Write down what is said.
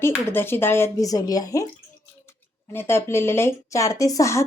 उडदाची डाळ यात भिजवली आहे आणि आता आपल्याला एक 4 ते 6.